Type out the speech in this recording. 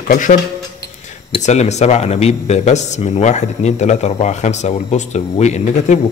Culture. بتسلم السبع انابيب بس من 1 2 3 4 5 وال positive وال negative.